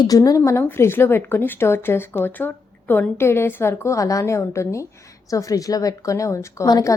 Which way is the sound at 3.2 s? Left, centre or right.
Left.